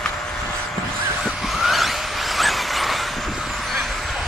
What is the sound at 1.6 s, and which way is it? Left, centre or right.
Vehicle, centre.